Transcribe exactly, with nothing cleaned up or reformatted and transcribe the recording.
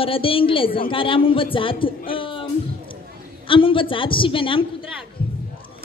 Oră de engleză în care am învățat, uh, am învățat și veneam cu drag.